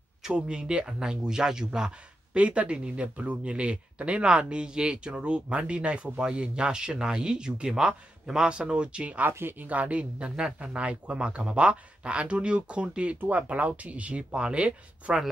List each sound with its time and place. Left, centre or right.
0.2 s speech: centre
2.3 s speech: right
9.3 s speech: right
9.7 s speech: right